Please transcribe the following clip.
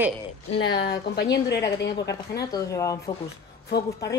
La compañía endurera que tenía por Cartagena, todos llevaban Focus. Focus para arriba.